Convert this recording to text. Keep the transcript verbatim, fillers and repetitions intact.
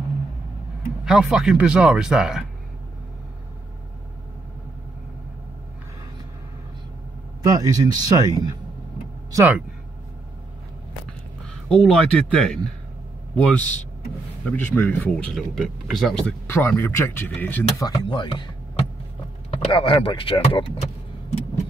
How fucking bizarre is that? That is insane. So, all I did then was, let me just move it forward a little bit, because that was the primary objective here. It's in the fucking way. Now the handbrake's jammed on.